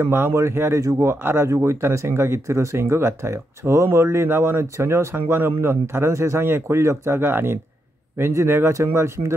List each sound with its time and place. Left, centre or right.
0.0 s speech: right